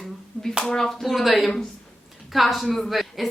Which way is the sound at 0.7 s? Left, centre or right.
Centre.